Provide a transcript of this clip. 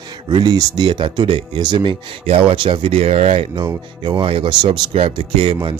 Release data today, you see me? You watch a video right now. You want you go subscribe to Kayman.